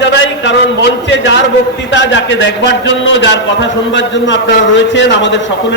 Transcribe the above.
জানাই, কারণ মঞ্চে যার বক্তৃতা, যাকে দেখবার জন্য, যার কথা শুনবার জন্য আপনারা রয়েছেন, আমাদের সকলের।